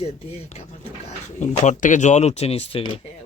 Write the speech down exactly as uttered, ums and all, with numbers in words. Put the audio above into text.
দেখ, আমার তো কাজ। ঘর থেকে জল উঠছে নিচ থেকে।